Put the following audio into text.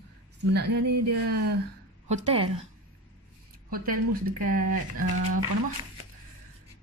Sebenarnya ni dia hotel. Hotel Mus dekat apa nama?